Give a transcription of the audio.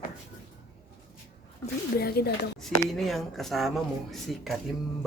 Di, biyagi dadang. Sino yung kasama mo? Si Katimba.